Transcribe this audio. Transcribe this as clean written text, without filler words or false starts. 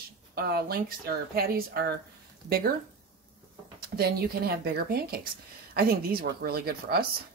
Links or patties are bigger, then you can have bigger pancakes. I think these work really good for us.